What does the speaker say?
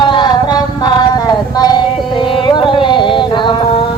ब्रह्मा तस्मै श्री गुरुवे नमः.